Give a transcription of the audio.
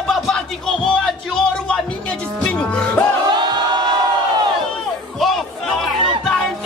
Babaca e coroa de ouro, a minha de espinho. Oh, não, você não tá.